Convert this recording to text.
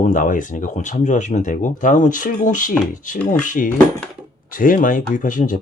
나와 있으니까 그건 참조하시면 되고, 다음은 70C 제일 많이 구입하시는 제품.